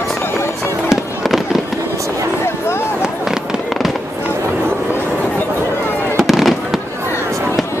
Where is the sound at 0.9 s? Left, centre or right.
Centre.